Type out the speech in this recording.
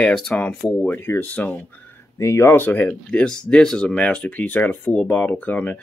Has Tom Ford here soon. Then you also have this. This is a masterpiece. I got a full bottle coming.